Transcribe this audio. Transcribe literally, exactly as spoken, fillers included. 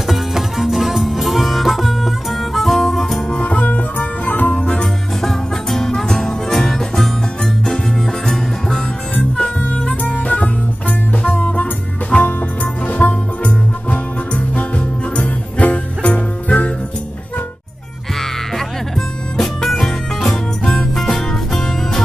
(no speech)